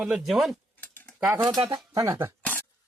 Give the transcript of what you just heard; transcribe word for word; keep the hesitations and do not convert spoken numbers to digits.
म्हटलं जेवण का करत आता सांगा आता.